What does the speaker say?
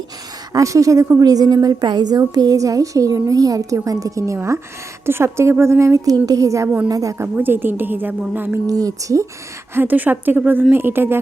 আর সেই সাথে খুব রিজনেবল প্রাইসেও পেয়ে যাই, সেই জন্যই আর কি ওখান থেকে নেওয়া। তো সবথেকে প্রথমে আমি তিনটে হিজাব ওড়না দেখাবো, যেই তিনটে হিজাব ওড়না আমি নিয়েছি। হ্যাঁ, তো সবথেকে প্রথমে এটা।